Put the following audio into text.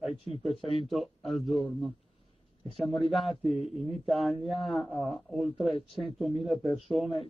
ai 500 al giorno. E siamo arrivati in Italia a oltre 100.000 persone.